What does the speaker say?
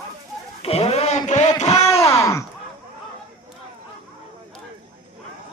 కేక!